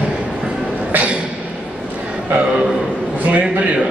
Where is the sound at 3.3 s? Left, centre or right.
Right.